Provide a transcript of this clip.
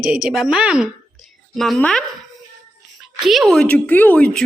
যে মাম্মাম, মাম্মাম, কি হয়েছে, কি হয়েছে?